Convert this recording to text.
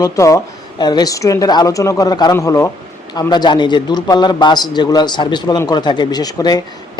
মূলত রেস্টুরেন্টের আলোচনা করার কারণ হলো, আমরা জানি যে দূরপাল্লার বাস যেগুলো সার্ভিস প্রদান করে থাকে, বিশেষ করে